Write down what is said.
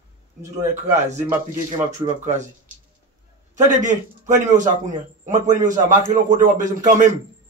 M di tonnè kraze m, m ap pike kè m ap tchwe m ap kraze. Tande byen, pran nimewo sa kounya. Ou mèt pran nimewo sa, make l yon kote w ap bezwen m kanmenm.